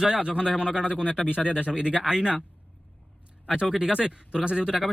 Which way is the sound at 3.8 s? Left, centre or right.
Right.